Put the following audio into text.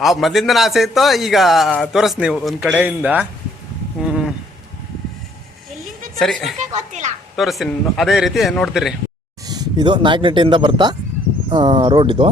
ಮೊದಲಿಂದ ಆಸೆ ಇತ್ತು, ಈಗ ತೋರಿಸ್ ನೀವು ಒಂದು ಕಡೆಯಿಂದ. ಸರಿ. ಗೊತ್ತಿಲ್ಲ. ತೋರಿಸ್ತೀನಿ, ಅದೇ ರೀತಿ ನೋಡ್ತೀರಿ. ಇದು ನಾಯಕನಹಟ್ಟಿಯಿಂದ ಬರ್ತಾ ರೋಡ್ ಇದು.